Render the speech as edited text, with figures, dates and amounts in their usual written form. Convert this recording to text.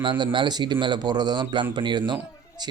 அந்த மேலே சீட்டு மேலே போடுறத தான் பிளான் பண்ணியிருந்தோம்.